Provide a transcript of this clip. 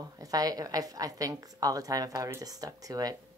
If I think all the time if I would have just stuck to it.